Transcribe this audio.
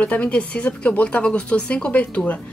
Eu tava indecisa porque o bolo tava gostoso sem cobertura.